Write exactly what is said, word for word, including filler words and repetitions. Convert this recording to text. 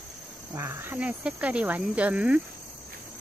와, 하늘 색깔이 완전.